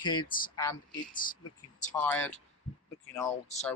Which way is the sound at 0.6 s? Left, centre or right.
Centre.